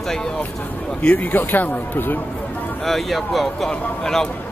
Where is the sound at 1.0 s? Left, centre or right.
Left.